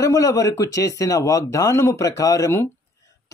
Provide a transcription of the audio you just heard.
తరముల వరకు చేసిన వాగ్దానము ప్రకారము.